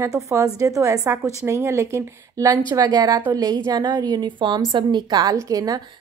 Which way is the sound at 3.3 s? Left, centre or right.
Right.